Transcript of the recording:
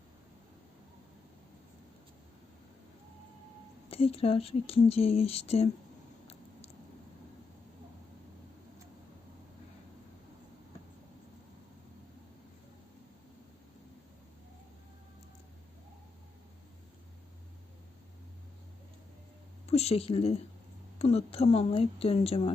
Tekrar ikinciye geçtim. Bu şekilde bunu tamamlayıp döneceğim.